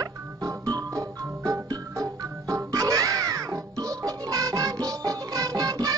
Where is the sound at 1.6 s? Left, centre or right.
Right.